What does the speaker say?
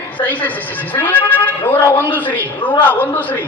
Shri Shri Shri Shri Shri. 101 Shri. 101 Shri.